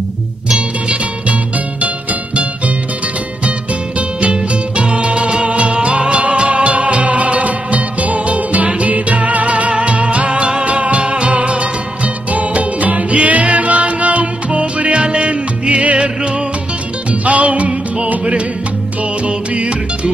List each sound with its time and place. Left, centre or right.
4.2 s music: right
17.2 s music: right
19.2 s music: right